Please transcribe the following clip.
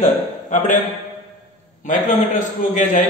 આપણે micrometer screw gauge.